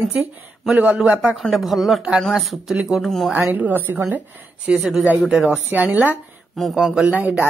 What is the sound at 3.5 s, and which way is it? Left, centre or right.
Speech, right.